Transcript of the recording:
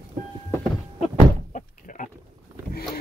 Oh, God.